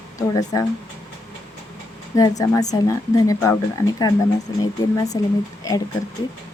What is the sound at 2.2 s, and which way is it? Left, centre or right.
A woman's voice, centre.